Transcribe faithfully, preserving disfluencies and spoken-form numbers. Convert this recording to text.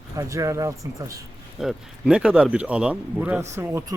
Hacı Ali Altıntaş. Evet. Ne kadar bir alan burada? Burası otuz.